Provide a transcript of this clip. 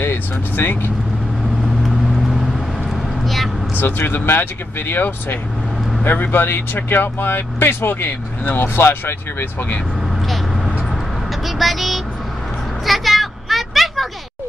Days, don't you think? Yeah. So through the magic of video, say, everybody check out my baseball game, and then we'll flash right to your baseball game. Okay. Everybody check out my baseball game.